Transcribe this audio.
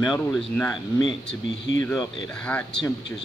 Metal is not meant to be heated up at high temperatures